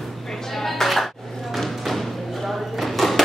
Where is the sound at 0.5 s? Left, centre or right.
Centre.